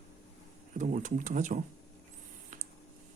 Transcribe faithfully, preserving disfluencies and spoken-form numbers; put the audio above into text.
얘도 울퉁불퉁하죠.